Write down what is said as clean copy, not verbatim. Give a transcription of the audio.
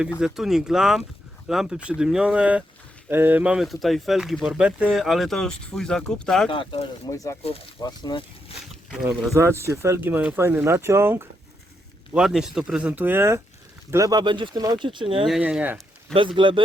Widzę tuning lamp, lampy przydymione. Mamy tutaj felgi borbety, ale to już twój zakup, tak? Tak, to jest mój zakup własny. Dobra, zobaczcie, felgi mają fajny naciąg. Ładnie się to prezentuje. Gleba będzie w tym aucie, czy nie? Nie, nie, nie. Bez gleby?